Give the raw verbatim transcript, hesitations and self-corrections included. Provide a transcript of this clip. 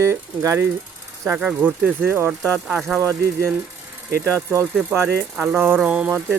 গাড়ির চাকা ঘুরতেছে, অর্থাৎ আশাবাদী যে এটা চলতে পারে আল্লাহর রহমতে।